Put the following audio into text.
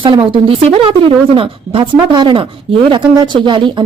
ఫలమవుతుంది. శివరాత్రి రోజున భస్మధారణ ఏ రకంగా చెయ్యాలి?